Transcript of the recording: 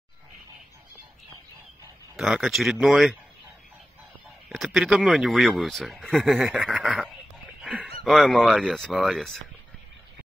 Так, очередной. Это передо мной не выебываются. Ой, молодец, молодец.